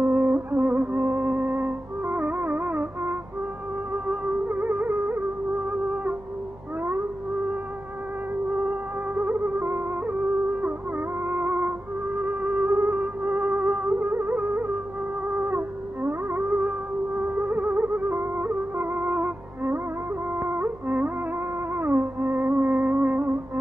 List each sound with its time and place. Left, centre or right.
0.0 s music: right
3.9 s music: right
8.5 s music: right